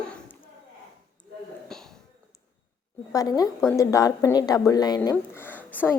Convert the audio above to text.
பாருங்கள், இப்போ வந்து டார்க் பண்ணி double line. So.